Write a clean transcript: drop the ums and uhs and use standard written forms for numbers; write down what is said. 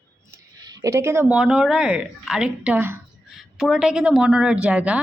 এটা কিন্তু মনোয়ারার আরেকটা, পুরোটাই কিন্তু মনোয়ারার জায়গা।